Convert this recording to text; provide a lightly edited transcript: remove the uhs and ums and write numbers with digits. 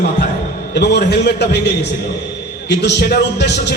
মাথায় এবং ওর হেলমেটটা ভেঙে গেছিল, কিন্তু সেটার উদ্দেশ্য ছিল।